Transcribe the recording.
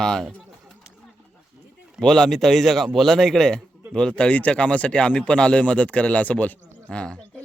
हां, बोल. आम्ही तळीच्या काम, बोला ना इकडे बोल. तळीच्या कामासाठी आम्ही पण आलोय मदत करायला, असं बोल. हां.